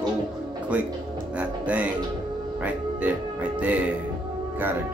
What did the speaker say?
Go click that thing right there, right there. Gotta.